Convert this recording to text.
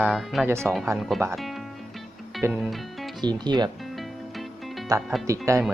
น่าจะ 2,000 กว่าบาท เป็นคีมที่แบบ ตัดพลาสติกได้เหมือน